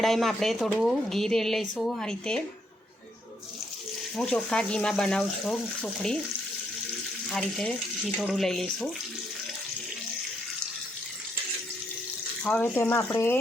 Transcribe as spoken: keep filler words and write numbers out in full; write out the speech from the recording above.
કઢાઈમાં આપણે થોડું ઘી રેડ લઈશું. આ રીતે હું ચોખ્ખા ઘીમાં બનાવું છું સુખડી. આ રીતે ઘી થોડું લઈ લઈશું. હવે તેમાં આપણે